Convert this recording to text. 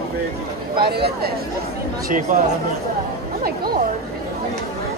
Sì, qua. Oh my God.